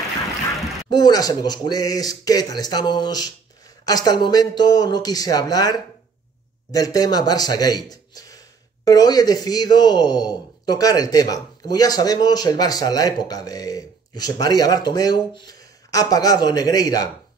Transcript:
Muy buenas, amigos culés, ¿qué tal estamos? Hasta el momento no quise hablar del tema Barçagate, pero hoy he decidido tocar el tema. Como ya sabemos, el Barça en la época de Josep María Bartomeu ha pagado a Negreira.